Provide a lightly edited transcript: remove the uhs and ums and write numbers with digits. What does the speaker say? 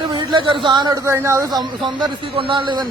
വീട്ടിലേക്ക് ഒരു സാധനം എടുത്തു കഴിഞ്ഞാൽ അത് സ്വന്തം റിസ്കിൽ കൊണ്ടാണല്ലോ ഇവൻ.